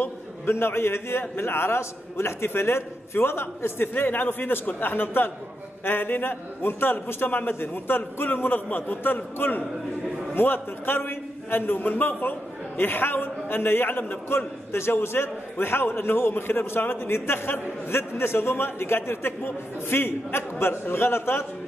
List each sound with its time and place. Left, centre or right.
0.0 s a man's voice: left